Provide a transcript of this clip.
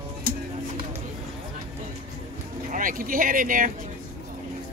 All right, keep your head in there.